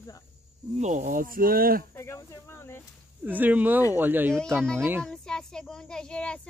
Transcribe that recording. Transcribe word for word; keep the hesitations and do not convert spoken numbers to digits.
Nossa. Pegamos irmão, né? Os irmãos, olha aí o tamanho. Vamos ser a segunda geração.